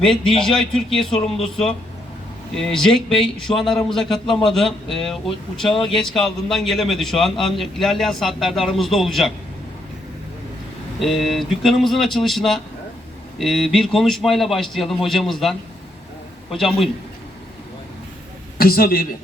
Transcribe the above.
Ve DJI Türkiye sorumlusu Jack Bey şu an aramıza katılamadı. Uçağa geç kaldığından gelemedi şu an. Ancak ilerleyen saatlerde aramızda olacak. Dükkanımızın açılışına bir konuşmayla başlayalım hocamızdan. Hocam buyurun. Kısa bir